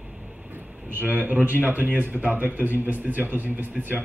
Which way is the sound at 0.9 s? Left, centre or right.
Right.